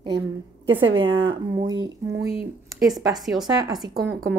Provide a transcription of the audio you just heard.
Que se vea muy, muy espaciosa, así como